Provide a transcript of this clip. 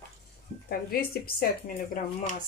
Так, 250 миллиграмм масла.